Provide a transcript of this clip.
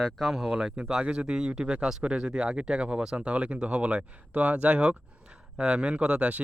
কাম হবো লয়। কিন্তু আগে যদি ইউটিউবে কাজ করে যদি আগে টাকা পাবা চান তাহলে কিন্তু হবো লয়। তো যাই হোক, মেন কথাতে আসি।